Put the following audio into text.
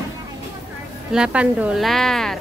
8 dolar.